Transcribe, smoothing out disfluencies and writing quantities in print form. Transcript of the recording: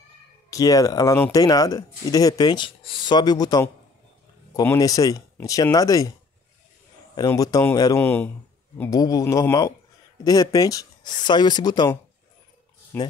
Que ela não tem nada e de repente sobe o botão. Como nesse aí. Não tinha nada aí. Era um botão, era um bulbo normal e de repente saiu esse botão, né?